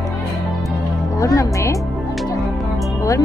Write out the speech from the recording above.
और मम्मे, और।